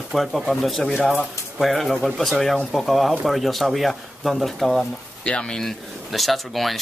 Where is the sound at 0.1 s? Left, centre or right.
Centre.